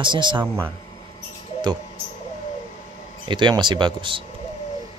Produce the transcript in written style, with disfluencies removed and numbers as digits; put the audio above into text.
Sama. Tuh. Itu yang masih bagus.